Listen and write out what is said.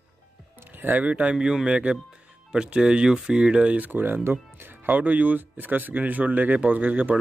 Every time you make a purchase you feed, इसको रहने दो। How to use, इसका स्क्रीनशॉट लेके पॉज करके पढ़।